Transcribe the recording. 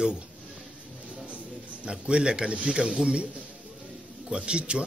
Na kweli akanipiga ngumi kwa kichwa.